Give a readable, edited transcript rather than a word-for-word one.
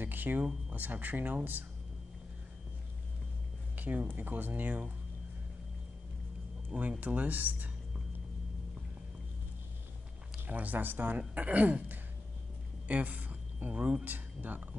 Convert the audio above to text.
A queue, let's have tree nodes. Queue equals new linked list. Once that's done, if root dot.